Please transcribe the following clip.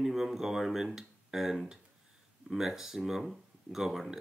Minimum government and maximum governance.